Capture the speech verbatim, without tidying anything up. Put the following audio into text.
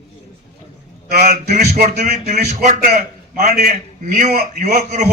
ತ- ತಿಳಿಸ್ಕೊಡ್ತೀವಿ. ತಿಳಿಸ್ಕೊಟ್ಟ ಮಾಡಿ ನೀವು ಯುವಕರು.